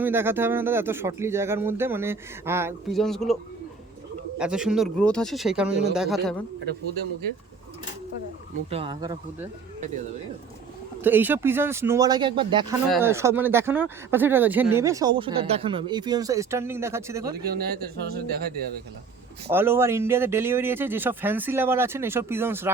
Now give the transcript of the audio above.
দেখাতে হবে না দাদা, এত শর্টলি জায়গার মধ্যে মানে পিজন্সগুলো এত সুন্দর গ্রোথ আছে, সেই কারণের জন্য দেখাতে হবে না। এটা ফুদে মুখে, মুখটা আঁকারা ফুদে দিয়ে দেবে, ঠিক আছে? তো এইসব পিজন্স নেওয়ার আগে একবার দেখানো, সব মানে দেখানো, আচ্ছা ঠিক আছে, যে নেবে সে অবশ্যই তার দেখানো হবে। এই পিজন্স স্ট্যান্ডিং দেখাচ্ছি দেখুন। যদি কেউ নেয় তো সরাসরি দেখাই দেওয়া যাবে খেলা। অল ওভার ইন্ডিয়াতে ডেলিভারি আছে। যেসব ফ্যান্সি লাভার আছেন, এইসব পিজন্স।